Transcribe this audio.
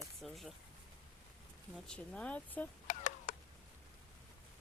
Це вже починається.